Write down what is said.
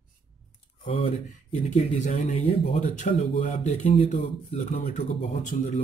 और इनके डिज़ाइन है, ये बहुत अच्छा लोगो है। आप देखेंगे तो लखनऊ मेट्रो का बहुत सुंदर।